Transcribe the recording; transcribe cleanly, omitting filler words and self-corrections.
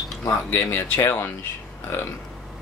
Like gave me a challenge.